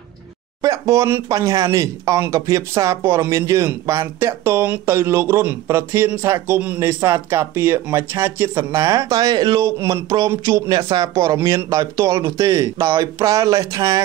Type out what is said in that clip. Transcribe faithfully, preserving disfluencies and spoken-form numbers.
ពាក់ព័ន្ធបញ្ហានេះ អង្គភាពសារព័ត៌មានយើងបានតាក់ទងទៅលោករុន ប្រធានសហគមន៍នេសាទការពារមច្ឆាជាតិសណ្ដា តែលោកមិនព្រមជួបអ្នកសារព័ត៌មានដោយផ្ទាល់នោះទេ ដោយប្រើលេសថា